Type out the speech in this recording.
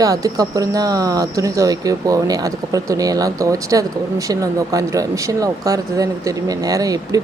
அதுக்கப்புறம் தான் துணி துவைக்கவே போவேனே. அதுக்கப்புறம் துணியெல்லாம் துவைச்சிட்டு அதுக்கப்புறம் மிஷினில் வந்து உட்காந்துருவேன். மிஷினில் உட்காரது தான் எனக்கு தெரியுமே நேரம் எப்படி.